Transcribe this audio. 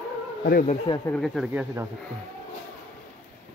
अरे उधर से ऐसे करके चढ़ के ऐसे जा सकते हैं।